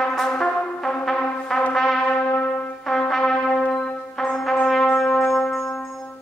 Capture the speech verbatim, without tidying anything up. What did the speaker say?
(no speech)